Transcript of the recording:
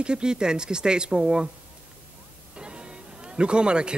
Kan blive danske statsborgere. Nu kommer der.